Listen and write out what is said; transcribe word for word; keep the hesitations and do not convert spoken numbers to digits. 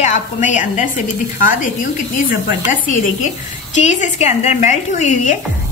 आपको मैं ये अंदर से भी दिखा देती हूँ कितनी ज़बरदस्त। ये देखिए चीज़ इसके अंदर मेल्ट हुई हुई है।